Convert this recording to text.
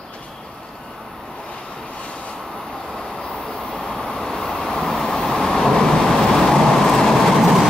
(no speech)